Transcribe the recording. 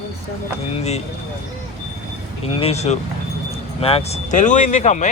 Hindi, English, maths, Telugu, Hindi कम है।